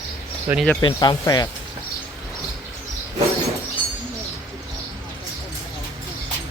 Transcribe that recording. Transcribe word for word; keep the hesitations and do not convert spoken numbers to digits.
ตัวนี้จะเป็นปั๊มแฝด